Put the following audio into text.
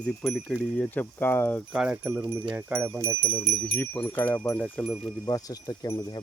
पलीकडे याच्या काळ्या कलरमध्ये आहे, काळ्या बांड्या कलरमध्ये. ही पण काळ्या बांड्या कलरमध्ये 62 टक्क्यामध्ये आहे.